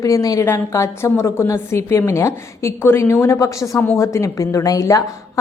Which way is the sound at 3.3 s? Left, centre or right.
Left.